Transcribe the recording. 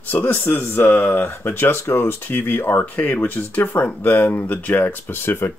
So this is Majesco's TV Arcade, which is different than the Jakks Pacific.